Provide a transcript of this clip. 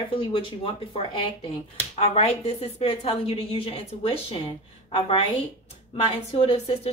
Carefully what you want before acting. All right, this is Spirit telling you to use your intuition. All right, my intuitive sister.